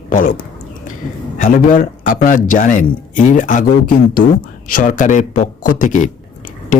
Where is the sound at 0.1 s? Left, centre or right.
Left.